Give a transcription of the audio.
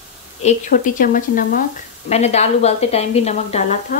1 छोटी चम्मच नमक। मैंने दाल उबालते टाइम भी नमक डाला था।